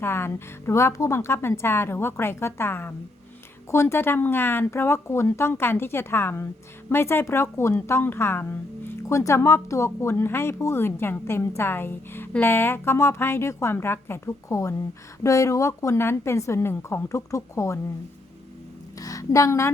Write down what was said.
การ หรือว่าผู้บังคับบัญชาหรือว่าใครก็ตาม คุณจะทำงานเพราะว่าคุณต้องการที่จะทำไม่ใช่เพราะคุณต้องทำคุณจะมอบตัวคุณให้ผู้อื่นอย่างเต็มใจ และก็มอบให้ด้วยความรักแก่ทุกคน โดยรู้ว่าคุณนั้นเป็นส่วนหนึ่งของทุกๆคน ดังนั้น